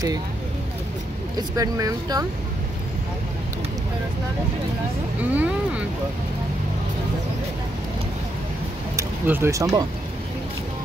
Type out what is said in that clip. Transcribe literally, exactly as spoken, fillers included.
Experimenta. Hum. Os dois são bons.